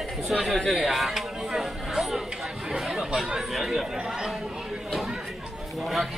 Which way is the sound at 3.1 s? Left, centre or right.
Centre.